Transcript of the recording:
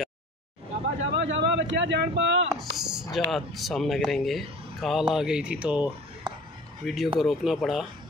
शाबाश शाबाश शाबाश बच्चा जान पा। सजाद सामना करेंगे। कॉल आ गई थी तो वीडियो को रोकना पड़ा।